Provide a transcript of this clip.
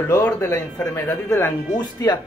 Dolor, de la enfermedad y de la angustia.